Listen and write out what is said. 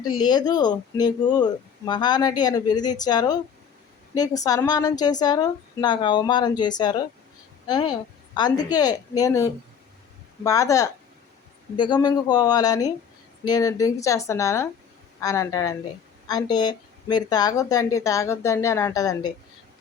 లేదు, నీకు మహానటి అని బిరుదు ఇచ్చారు, నీకు సన్మానం చేశారు, నాకు అవమానం చేశారు, అందుకే నేను బాధ దిగమింగుకోవాలని నేను డ్రింక్ చేస్తున్నాను అని అంటాడండి. అంటే మీరు తాగొద్దండి తాగొద్దండి అని అంటదండి.